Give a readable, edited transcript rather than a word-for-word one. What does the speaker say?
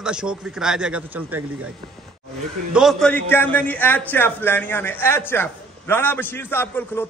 का शौक भी कराया जाएगा। तो चलते अगली गाय की। दोस्तों जी, कहते जी HF लैनियां ने, HF Rana Bashir साहब को।